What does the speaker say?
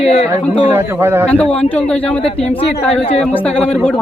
এখন তো অঞ্চল তো হচ্ছে আমাদের টিএমসি, তাই হচ্ছে মুস্তাক আলমের ভোট।